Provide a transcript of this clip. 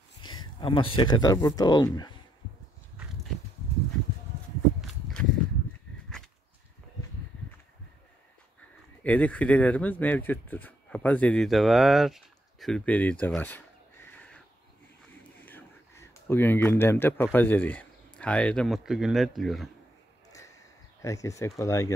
Amasya kadar burada olmuyor. Erik fidelerimiz mevcuttur. Papaz eriği de var, türbe eriği de var. Bugün gündemde papaz eriği. Hayırlı mutlu günler diliyorum. Herkese kolay gelsin.